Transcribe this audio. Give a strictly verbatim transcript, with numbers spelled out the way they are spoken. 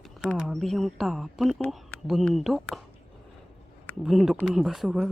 Grabe yung tapon, oh. Bundok. Bundok ng basura.